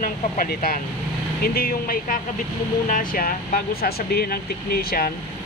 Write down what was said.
Nang papalitan. Hindi yung maikakabit mo muna siya bago sasabihin ng technician.